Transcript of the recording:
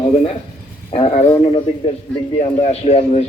হবে না। আর অন্যান্য দিক দিয়ে আমরা আসলে।